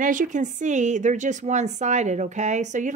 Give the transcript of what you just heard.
As you can see, they're just one-sided, okay? So you